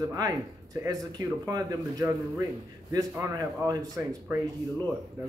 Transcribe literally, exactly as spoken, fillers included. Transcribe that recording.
Of iron, to execute upon them the judgment written. This honor have all his saints. Praise ye the Lord. That's